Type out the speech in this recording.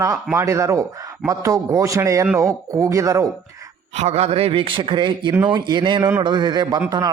ಮಾಡಿದರು ಮತ್ತು ಘೋಷಣೆಯನ್ನು ಕೂಗಿದರು. ಹಾಗಾದರೆ ವೀಕ್ಷಕರೇ, ಇನ್ನೂ ಏನೇನು ನಡೆದಿದೆ ಬಂಥನಾಳ?